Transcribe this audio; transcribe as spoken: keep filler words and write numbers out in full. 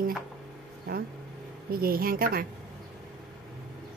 Đó, như vậy ha các bạn.